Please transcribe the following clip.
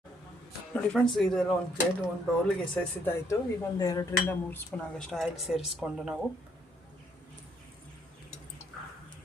ನೋಡಿ ಫ್ರೆಂಡ್ಸ್, ಇದೆಲ್ಲ ಒಂದು ಪ್ಲೇಟ್, ಒಂದು ಬೌಲಿಗೆ ಸೇರಿಸಿದ್ದಾಯಿತು. ಈಗ ಒಂದು 2ರಿಂದ 3 ಸ್ಪೂನ್ ಆಗೋಷ್ಟು ಆಯಿಲ್ ಸೇರಿಸ್ಕೊಂಡು ನಾವು.